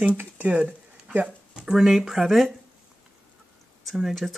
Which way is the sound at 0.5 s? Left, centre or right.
Right.